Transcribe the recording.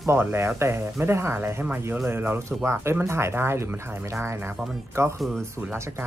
ปอร์ตแล้วแต่ไม่ได้ถ่ายอะไรให้มาเยอะเลย เรารู้สึกว่าเอ้ยมันถ่ายได้หรือมันถ่ายไม่ได้นะ เพราะมันก็คือศูนย์ราชกา